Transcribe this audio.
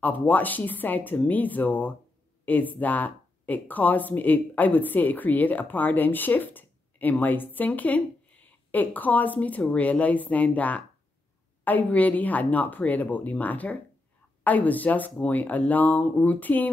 Of what she said to me, though, is that it caused me, I would say it created a paradigm shift in my thinking. It caused me to realize then that I really had not prayed about the matter. I was just going along.